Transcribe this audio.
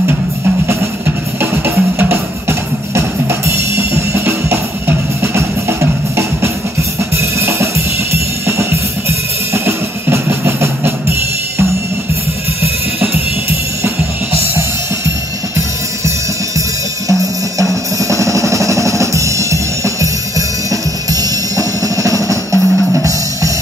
(no speech)